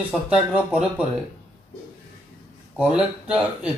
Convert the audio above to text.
ସତ୍ୟାଗ୍ରହ ପରେ ପରେ କଲେକ୍ଟର।